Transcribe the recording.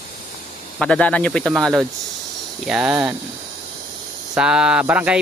Madadaanan nyo po ito mga lods. Yan. Sa Barangay